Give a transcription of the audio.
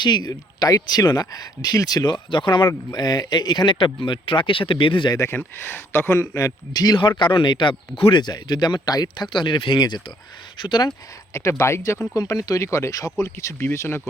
Tight ছিল না, ঢিল ছিল। যখন আমার এখানে একটা ট্রাকের সাথে বেঁধে যায় দেখেন, তখন ঢিল হওয়ার কারণে এটা ঘুরে যায়। যদি আমার টাইট থাকতো তাহলে এটা ভেঙে যেত। সুতরাং একটা বাইক যখন কোম্পানি তৈরি করে সকল কিছু বিবেচনা করে।